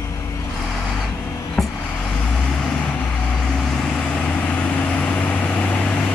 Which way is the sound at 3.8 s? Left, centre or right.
Centre.